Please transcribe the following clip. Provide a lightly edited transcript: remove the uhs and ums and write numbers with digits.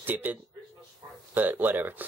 Stupid. But whatever.